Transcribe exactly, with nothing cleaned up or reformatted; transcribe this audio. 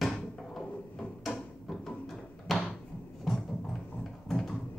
(no speech)